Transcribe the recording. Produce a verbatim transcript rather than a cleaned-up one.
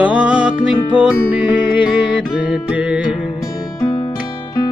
Bakning på nedre del.